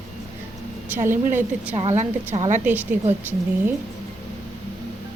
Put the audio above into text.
చలిమిడి అయితే చాలా అంటే చాలా టేస్టీగా వచ్చింది.